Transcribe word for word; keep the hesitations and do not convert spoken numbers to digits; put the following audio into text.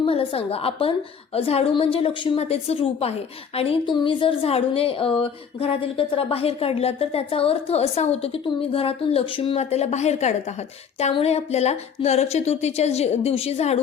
मला सांगा, आपण झाडू म्हणजे लक्ष्मी मातेचं रूप आहे आणि तुम्ही जर झाडूने घरातील कचरा बाहेर काढला तर त्याचा अर्थ असा होतो की तुम्ही घरातून लक्ष्मी मातेला बाहेर काढत आहात. त्यामुळे आपल्याला नरक चतुर्थीच्या दिवशी झाडू.